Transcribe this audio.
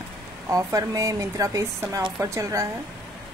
Offer में मिंत्रा पे इस समय ऑफ़र चल रहा है।